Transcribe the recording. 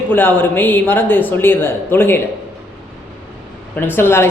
அவர் மெய் மறந்து சொல்லிடுறாரு தொழுகையில். இப்போ நபி ஸல்லல்லாஹு அலைஹி.